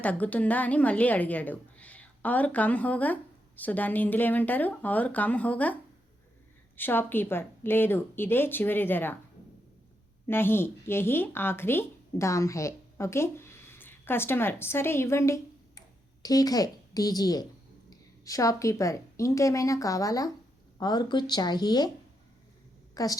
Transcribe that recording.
తగ్గుతుందా అని మళ్ళీ అడిగాడు. और कम होगा? సో దాన్ని హిందీలో ఏమంటారు? और कम होगा? షాప్ కీపర్, లేదు, ఇదే చివరి ధర. नहीं, यही आखिरी दाम है. ఓకే. కస్టమర్, సరే ఇవ్వండి. ठीक है, दीजिए. షాప్ కీపర్, ఇంకేమైనా కావాలా? और कुछ चाहिए? కస్టమర్.